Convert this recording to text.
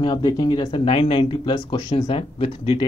में आप देखेंगे जैसे 990 प्लस क्वेश्चंस हैं विथ डिटेल।